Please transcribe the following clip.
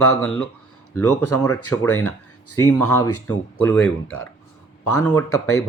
భాగంలో లోక సంరక్షకుడైన శ్రీ మహావిష్ణువు కొలువై ఉంటారు. పానువట్ట పై.